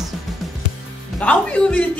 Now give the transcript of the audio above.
Now we will